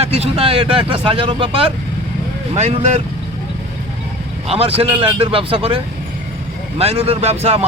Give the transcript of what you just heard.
কিছু না, এটা একটা সাজানো ব্যাপার। মাইনুলের, আমার ছেলে ল্যান্ডের ব্যবসা করে, মাইনুলের ব্যবসা।